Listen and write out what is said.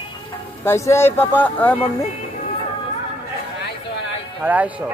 कैसे है papa mummy? 250।